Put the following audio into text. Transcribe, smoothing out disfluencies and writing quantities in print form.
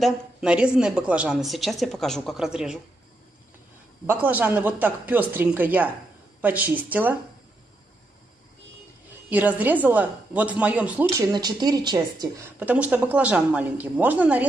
Нарезанные баклажаны. Сейчас я покажу, как разрежу. Баклажаны вот так пестренько я почистила и разрезала, вот в моем случае, на 4 части, потому что баклажан маленький. Можно нарезать.